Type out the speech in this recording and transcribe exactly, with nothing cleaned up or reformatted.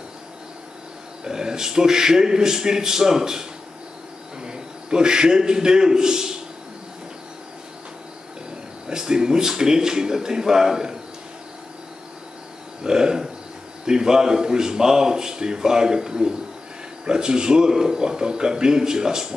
É, estou cheio do Espírito Santo. Estou cheio de Deus. É, mas tem muitos crentes que ainda tem vaga. Né? Tem vaga para o esmalte, tem vaga para a tesoura, para cortar o cabelo, tirar as pontas.